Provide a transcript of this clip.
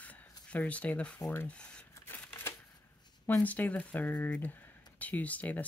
Thursday the 4th, Wednesday the 3rd, Tuesday the